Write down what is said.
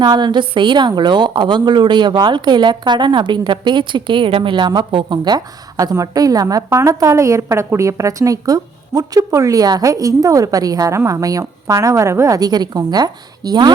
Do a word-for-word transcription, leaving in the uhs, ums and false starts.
நாளன்று செய்கிறாங்களோ அவங்களுடைய வாழ்க்கையில் கடன் அப்படின்ற பேச்சுக்கே இடமில்லாமல் போகுங்க. அது மட்டும் இல்லாமல் பணத்தால் ஏற்படக்கூடிய பிரச்சனைக்கு முற்றுப்புள்ளியாக இந்த ஒரு பரிகாரம் அமையும். பணவரவு அதிகரிக்குங்க.